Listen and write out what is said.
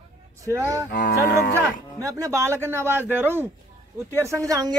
अच्छा चल रुक जा, मैं अपने बालक ने आवाज दे रहा हूँ, वो तेरे संग जाएंगे।